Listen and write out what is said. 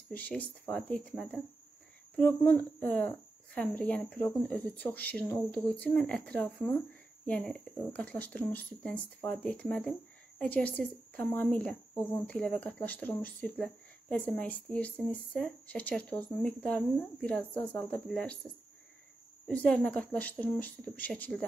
Bir şey istifadə etmədən. Piroqumun xəmiri, yəni piroqun özü çox şirin olduğu üçün mən ətrafını, yəni qatlaşdırılmış süddən istifadə etmədim. Əgər siz tamamilə ovuntu ilə və qatlaşdırılmış südlə bəzəmək istəyirsinizsə, şəkər tozunun miqdarını biraz da azalda bilərsiniz. Üzərinə qatlaşdırılmış südü bu şəkildə.